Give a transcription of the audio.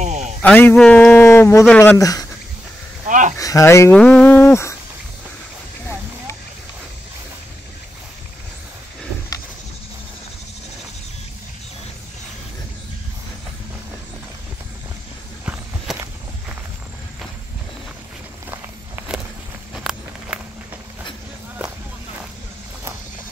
아이고, 못 올라간다. 아이고.